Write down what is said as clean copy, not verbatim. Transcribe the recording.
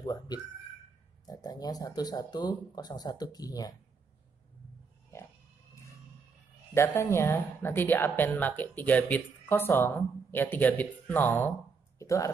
Buah bit. Datanya 1101 key-nya. Ya. Datanya nanti di append pakai 3 bit 0 ya, 3 bit 0 itu.